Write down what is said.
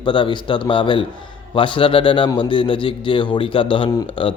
પરા વિસ્તારમાં આવેલ વાછરા દાદાના મંદિર નજીક જે હોળિકા દહન.